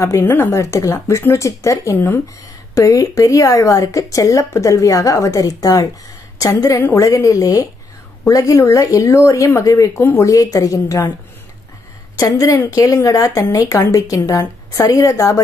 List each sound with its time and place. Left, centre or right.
0.2 s speech: left
12.2 s speech: left